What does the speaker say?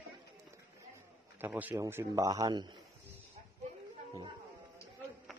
Tapos yung simbahan.